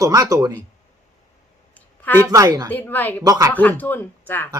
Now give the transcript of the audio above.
ตัวมาตัวนี่ ติดไว้น่ะ ติดไว้ บ่ขาดทุน บ่ขาดทุน จ้ะ นะ